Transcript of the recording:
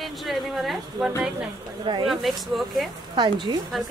Range रहने वाला है 1995। पूरा मिक्स वर्क है। हाँ जी।